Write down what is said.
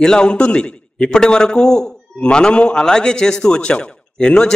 ఇలా ఉంటుంది. ఇప్పటి వరకు మనము అలాగే చేస్తూ వచ్చాం. ఎన్నో.